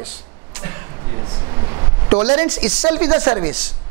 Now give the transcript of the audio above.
Yes. Tolerance itself is a service.